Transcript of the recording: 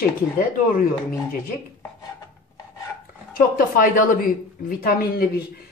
Şekilde doğruyorum incecik. Çok da faydalı bir vitaminli bir